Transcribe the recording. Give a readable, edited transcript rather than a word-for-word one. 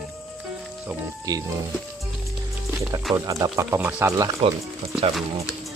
So mungkin saya takut ada apa-apa masalah kot, macam.